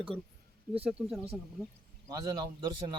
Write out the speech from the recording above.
करू. सर, तुमचं नाव सांगा पूर्ण. माझं नाव दर्शन.